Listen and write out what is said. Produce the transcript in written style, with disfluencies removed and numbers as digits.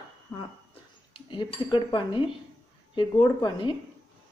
हा, हे तिखट पाणी, हे गोड पाणी.